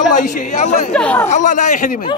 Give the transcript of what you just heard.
الله لا يحرمك.